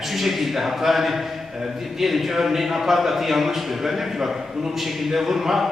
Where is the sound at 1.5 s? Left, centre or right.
Centre.